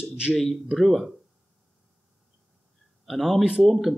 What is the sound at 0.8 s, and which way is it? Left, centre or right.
Speech, centre.